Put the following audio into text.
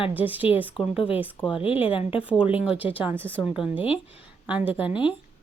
Adjust చేసుకుంటూ వేసుకోవాలి, లేదంటే ఫోల్డింగ్ వచ్చే ఛాన్సెస్ ఉంటుంది. అందుకని.